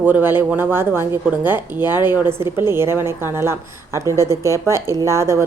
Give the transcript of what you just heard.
ஒரு வேளை உணவாவது வாங்கி கொடுங்க. ஏழையோட சிரிப்பில் இறைவனை காணலாம் அப்படின்றதுக்கேற்ப இல்லாதவர்.